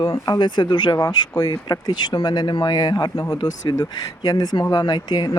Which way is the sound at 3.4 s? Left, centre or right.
Left.